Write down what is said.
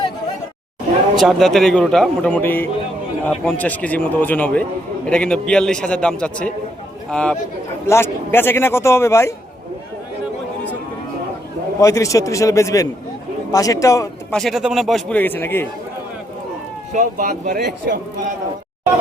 চার দাঁতের এই গরুটা মোটামুটি 50 কেজি মতো ওজন হবে। এটা কিন্তু 42,000 দাম চাচ্ছে। লাস্ট বেচা কিনা কত হবে ভাই? 35-36 হলে বেচবেন। পাশেরটা তো মনে হয় বয়স পুড়ে গেছে নাকি? সব বাদ বারে, সব বাদ।